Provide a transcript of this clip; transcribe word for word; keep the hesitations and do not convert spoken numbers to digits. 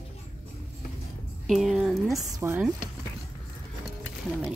And this one, kind of an